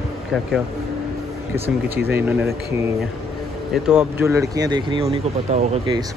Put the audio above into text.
क्या क्या किस्म की चीज़ें इन्होंने रखी हुई हैं। ये तो अब जो लड़कियां देख रही हैं उन्हीं को पता होगा कि इस।